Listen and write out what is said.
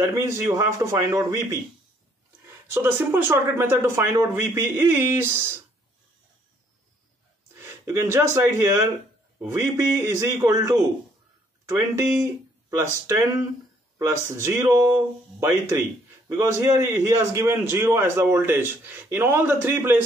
That means you have to find out VP. So the simple shortcut method to find out VP is, you can just write here VP is equal to 20 plus 10 plus 0 by 3, because here he has given 0 as the voltage. In all the three places